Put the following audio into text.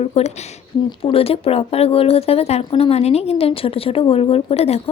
করে, পুরো যে প্রপার গোল হতে হবে তার কোনো মানে নেই, কিন্তু আমি ছোটো ছোটো গোল গোল করে দেখো।